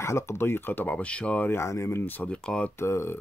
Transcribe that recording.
الحلقة الضيقة تبع بشار، يعني من صديقات.